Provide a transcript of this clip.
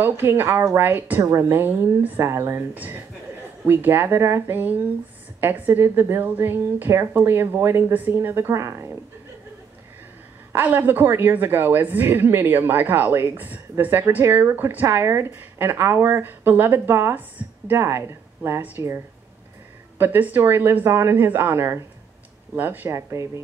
Invoking our right to remain silent, we gathered our things, exited the building, carefully avoiding the scene of the crime. I left the court years ago, as did many of my colleagues. The secretary retired, and our beloved boss died last year. But this story lives on in his honor. Love Shack, baby.